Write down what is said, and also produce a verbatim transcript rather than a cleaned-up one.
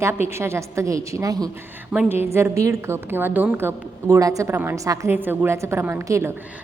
त्यापेक्षा जास्त घ्यायची नाही. म्हणजे जर दीड कप किंवा दोन कप गुळाचं प्रमाण, साखरेचं गुळाचं प्रमाण केलं.